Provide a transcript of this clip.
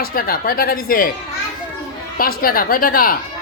5 টাকা। কয় টাকা দিছে? 5 টাকা। কয় টাকা?